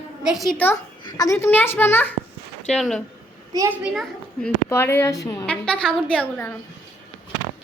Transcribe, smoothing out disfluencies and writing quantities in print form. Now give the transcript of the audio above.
দেখি তো। আগে তুমি আসবে না? চলো। তুই আসবি না? পরে আসবো আমি। একটা থাবড় দেওয়া গুলো।